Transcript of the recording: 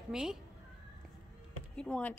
Me, you'd want